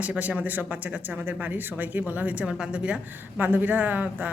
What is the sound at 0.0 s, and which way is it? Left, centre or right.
Speech, centre.